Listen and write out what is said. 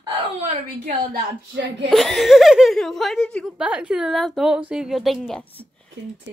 I don't want to be killing that chicken. Why did you go back to the left? Don't save your dingus. Continue.